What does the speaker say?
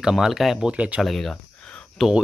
कमाल का है, बहुत ही अच्छा लगेगा। तो।